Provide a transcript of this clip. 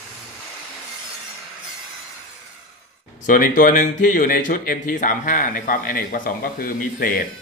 ส่วนอีกตัวหนึ่งที่อยู่ในชุด MT35 ในความอเนกประสงค์ก็คือมี plate